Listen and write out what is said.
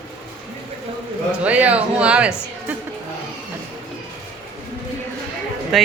જોઈએ હવે હું આવે છે.